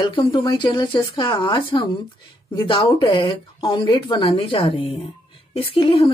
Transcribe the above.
Welcome to my channel Chaska. आज हम without egg omelette बनाने जा रहे हैं। इसके लिए हमें